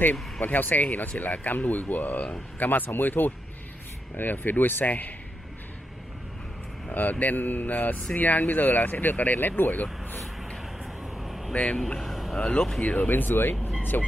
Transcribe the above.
Thêm, còn theo xe thì nó chỉ là cam lùi của cam 360 thôi. Đây là phía đuôi xe. Đèn xi nhan bây giờ là sẽ được là đèn led đuổi rồi. Đèn lốp thì ở bên dưới, chiều.